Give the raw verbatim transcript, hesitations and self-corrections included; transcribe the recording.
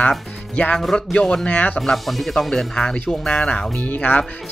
บยางรถยนต์นะฮะสำหรับคนที่จะต้องเดินทางในช่วงหน้าหนาวนี้ครับ